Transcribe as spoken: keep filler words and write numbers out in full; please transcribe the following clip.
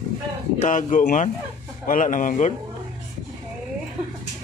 Tago man. Wala naman god.